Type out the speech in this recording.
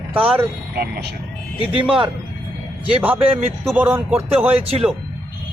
তার দিদিমার যেভাবে মৃত্যুবরণ করতে হয়েছিল।